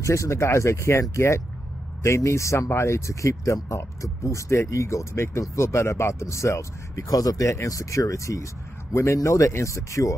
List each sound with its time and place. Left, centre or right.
0.0 s speech: left
7.1 s speech: left
7.5 s speech: left